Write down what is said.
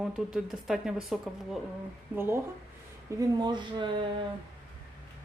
Тут достатньо висока волога, і він може.